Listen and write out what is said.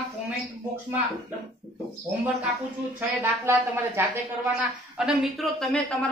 Comment બોક્સમાં homework આપું છું, 6 દાખલા તમારે જાતે કરવાના. અને મિત્રો, તમે તમારા